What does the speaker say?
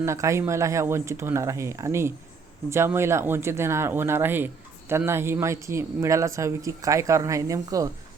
काही महिला ह्या वंचित होणार आहे आणि ज्या महिला वंचित होणार आहे त्यांना ही माहिती मिळायलाच हवी की काय कारण आहे नेमकं.